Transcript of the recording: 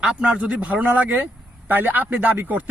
আপনার যদি ভালো না লাগে তাহলে আপনি দাবি করতে।